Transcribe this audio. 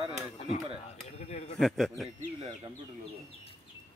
டிவியில் கம்ப்யூட்டரில்.